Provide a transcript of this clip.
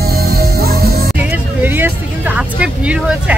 বেরিয়ে এসেছি, কিন্তু আজকে ভিড় হয়েছে।